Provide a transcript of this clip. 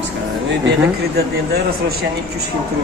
Bu yerda kredit отдел da рассрочка ni 2-3 yil.